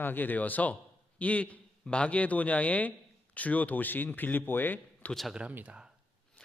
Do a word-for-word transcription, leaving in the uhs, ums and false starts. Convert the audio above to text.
하게 되어서 이 마게도냐의 주요 도시인 빌립보에 도착을 합니다.